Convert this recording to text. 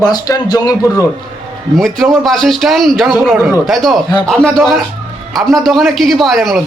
Bus stand, Jangipur road. Mitrapur bus stand, Jangipur road, তাই তো? হ্যাঁ। আপনার দোকানে কি কি পাওয়া যায় মূলত?